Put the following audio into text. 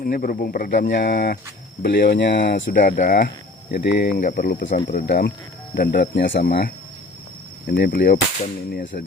Ini berhubung peredamnya beliaunya sudah ada, jadi nggak perlu pesan peredam dan dratnya sama. Ini beliau pesan ini saja.